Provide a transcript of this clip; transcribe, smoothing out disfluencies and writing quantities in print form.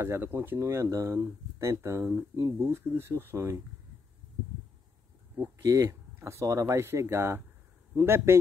Rapaziada, continue andando, tentando, em busca do seu sonho. Porque a sua hora vai chegar. Não depende.